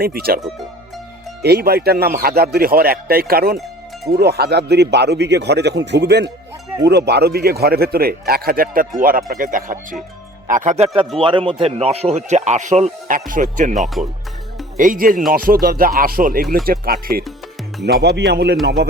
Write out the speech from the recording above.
বিচার হতো। এই বাড়িটার নাম হাজারদুয়ারি হওয়ার একটাই কারণ, পুরো হাজারদুয়ারি 12 বিঘে ঘরে যখন ঢুকবেন, পুরো 12 বিঘে ঘরের ভেতরে 1000টা দুয়ার আপনাকে দেখাচ্ছি। 1000টা দুয়ারের মধ্যে 900 হচ্ছে আসল, 100 হচ্ছে নকল। এই যে 900 দরজা আসল, এগুলো হচ্ছে কাঠের। নবাবী আমলের নবাব।